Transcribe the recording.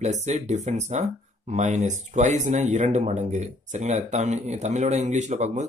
Plus, டிஃப்ரென்ஸ்னா minus. ட்வைஸ்னா இரண்டு மடங்கு, சரிங்களா? தமிழோட இங்கிலீஷில் பார்க்கும்போது.